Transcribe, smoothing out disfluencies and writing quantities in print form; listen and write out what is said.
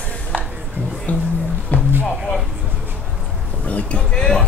A really good.